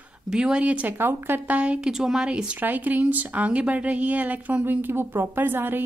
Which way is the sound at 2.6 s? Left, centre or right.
Right.